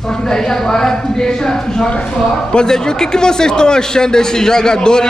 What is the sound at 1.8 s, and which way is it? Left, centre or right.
A man's voice, left.